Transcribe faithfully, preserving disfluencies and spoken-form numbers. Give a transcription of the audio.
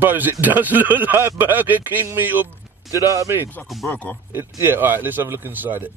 Suppose it does look like Burger King meat, or, do you know what I mean? It's like a burger. It, yeah, all right, let's have a look inside it.